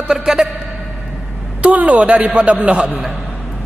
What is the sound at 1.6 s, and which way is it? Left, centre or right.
A man's voice, right.